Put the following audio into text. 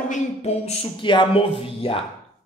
O impulso que a movia.